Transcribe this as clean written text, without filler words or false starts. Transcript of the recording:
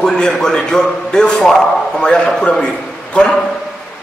Golli hen golle jooɗ deux fois omo yalta premier. Kono.